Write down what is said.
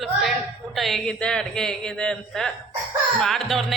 Friend, ಊಟ ಹೇಗಿದೆ, ಅಡುಗೆ ಹೇಗಿದೆ ಅಂತ ಮಾಡಿದವ್ರನ್ನೇ.